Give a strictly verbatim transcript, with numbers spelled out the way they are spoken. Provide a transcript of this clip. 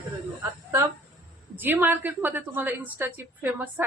आत्ता जी मार्केटमध्ये तुम्हाला इन्स्टाची फेमस.